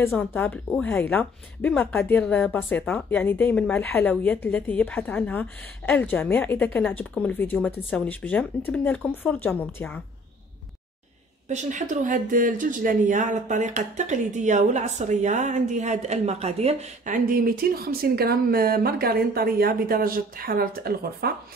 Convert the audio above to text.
Présentable وهايله بمقادير بسيطة، يعني دائما مع الحلويات التي يبحث عنها الجميع. إذا كان عجبكم الفيديو ما تنسونيش ب j'aime، نتمنى لكم فرجه ممتعة. باش نحضروا هاد الجلجلانيه على الطريقة التقليدية والعصريه، عندي هاد المقادير. عندي 250 غرام مارغرين طرية بدرجة حرارة الغرفة.